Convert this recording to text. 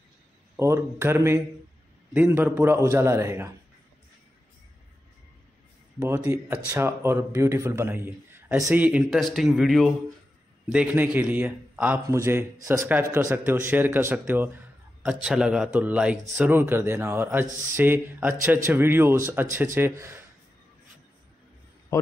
और घर में दिन भर पूरा उजाला रहेगा। बहुत ही अच्छा और ब्यूटीफुल बनाइए। ऐसे ही इंटरेस्टिंग वीडियो देखने के लिए आप मुझे सब्सक्राइब कर सकते हो, शेयर कर सकते हो। अच्छा लगा तो लाइक ज़रूर कर देना और अच्छे अच्छे वीडियोस, अच्छे अच्छे। और।